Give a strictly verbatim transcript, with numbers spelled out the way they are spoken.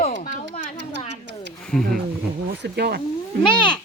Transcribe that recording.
เมามาทั้งร้านเลย เออโอ้โหสุดยอด แม่